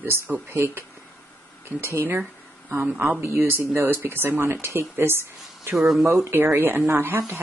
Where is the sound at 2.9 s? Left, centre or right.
Right.